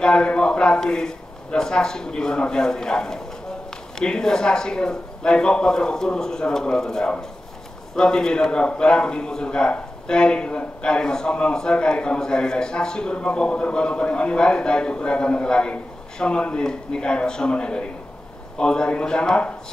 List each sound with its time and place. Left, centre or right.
0.0 s speech: left